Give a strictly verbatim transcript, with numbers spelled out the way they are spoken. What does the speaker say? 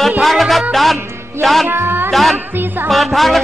ปิดทางแล้วครับดันดันดันเปิดทางแล้ว